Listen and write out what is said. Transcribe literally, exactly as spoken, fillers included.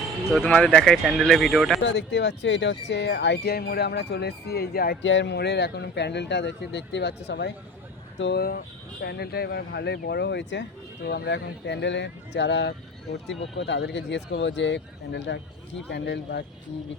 তো তোমাদের দেখাই প্যান্ডেলের ভিডিওটা। দেখতেই পাচ্ছ, এটা হচ্ছে আইটিআই মোড়ে আমরা চলে এসেছি। এই যে আইটিআই মোড়ের এখন প্যান্ডেলটা দেখতে দেখতেই পাচ্ছ সবাই। তো প্যান্ডেলটা এবার ভালোই বড় হয়েছে। তো আমরা এখন প্যান্ডেলের যারা কর্তৃপক্ষ তাদেরকে জিজ্ঞেস করবো যে প্যান্ডেলটা কী প্যান্ডেল বা কী।